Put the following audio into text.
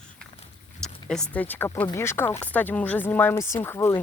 Естетика пробіжка. Кстати, ми вже знімаємо 7 хвилин.